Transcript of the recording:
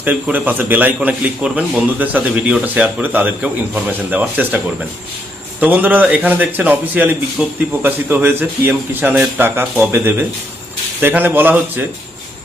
Subscribe করে পাশে bell আইকনে ক্লিক করবেন, বন্ধুদের সাথে ভিডিওটা শেয়ার করে তাদেরকেও ইনফরমেশন দেওয়ার চেষ্টা করবেন। তো বন্ধুরা, এখানে দেখছেন অফিসিয়ালি বিজ্ঞপ্তি প্রকাশিত হয়েছে পিএম কিষানের টাকা কবে দেবে। তো এখানে বলা হচ্ছে,